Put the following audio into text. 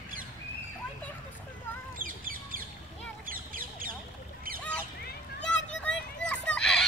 Gooi tegen de schoenen aan. Ja, dat is goed. Ja, die.